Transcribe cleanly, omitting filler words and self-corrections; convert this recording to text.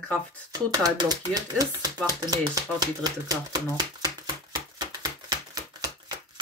Kraft total blockiert ist. Warte, nee, ich brauche die dritte Karte noch.